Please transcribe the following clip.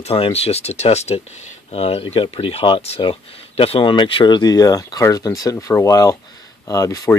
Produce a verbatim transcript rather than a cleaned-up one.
Times just to test it. Uh, it got pretty hot, so definitely wanna make sure the uh, car's been sitting for a while uh, before.